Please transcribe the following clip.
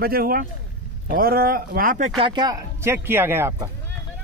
बजे हुआ और वहाँ पे क्या क्या चेक किया गया आपका?